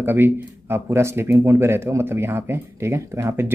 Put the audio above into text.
कभी आप पूरा स्लीपिंग मोड पे रहते हो, मतलब यहाँ पे, ठीक है, तो यहाँ पे।